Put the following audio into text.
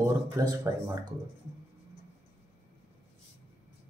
4 + 5 ಮಾಡ್ಕೋಬೇಕು.